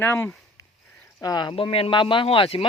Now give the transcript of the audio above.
นำบ่แม่นมาฮอดสิมา